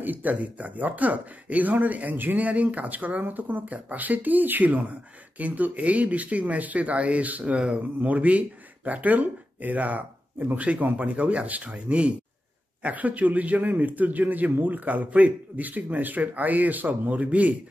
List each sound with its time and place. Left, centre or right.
0.0 s speech: right
8.0 s speech: right